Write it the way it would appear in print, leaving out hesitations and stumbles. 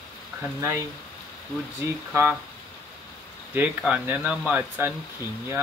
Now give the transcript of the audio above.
Kanai, uji ka, deka nena ma tsan kinya.